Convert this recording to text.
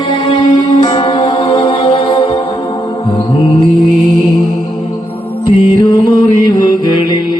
അങ്ങേ തിരുമുറിവുകളിൽ.